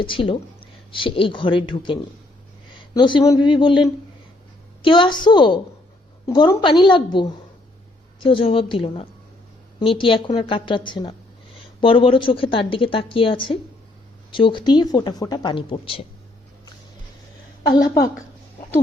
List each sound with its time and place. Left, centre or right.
0.0 s a woman's voice: left
17.7 s a woman's voice: left